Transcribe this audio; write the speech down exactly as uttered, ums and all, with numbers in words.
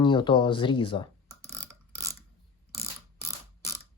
Отого зріза.